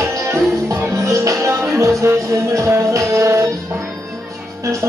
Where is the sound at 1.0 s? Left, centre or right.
Right.